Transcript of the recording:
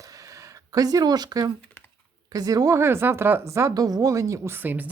Козірожки. Козіроги завтра задоволені усім.